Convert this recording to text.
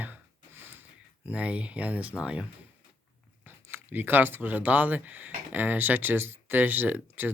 В неї, я не знаю. Лікарство вже дали. Ще через тиждень, через